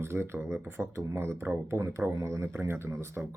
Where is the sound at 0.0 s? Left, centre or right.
Right.